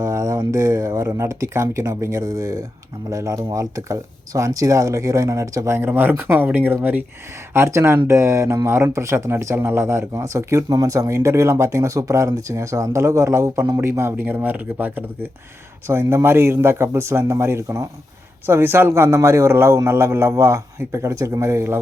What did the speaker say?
அதை வந்து அவர் நடத்தி காமிக்கணும் அப்படிங்கிறது நம்மளை எல்லோரும் வாழ்த்துக்கள். ஸோ அன்சிதா அதில் ஹீரோயினாக நடித்தா பயங்கரமாக இருக்கும் அப்படிங்கிற மாதிரி, அர்ச்சனா அண்டு நம்ம அருண் பிரசாத் நடித்தாலும் நல்லா தான் இருக்கும். So cute moments, அவங்க இன்டர்வியூலாம் பார்த்தீங்கன்னா சூப்பராக இருந்துச்சுங்க. ஸோ அந்தளவுக்கு ஒரு லவ் பண்ண முடியுமா அப்படிங்கிற மாதிரி இருக்குது பார்க்குறதுக்கு. ஸோ இந்த மாதிரி இருந்தால் கப்புள்ஸ்லாம் இந்த மாதிரி இருக்கணும். ஸோ விஷாலுக்கும் அந்த மாதிரி ஒரு லவ், நல்ல லவ்வாக இப்போ கிடச்சிருக்க மாதிரி லவ்.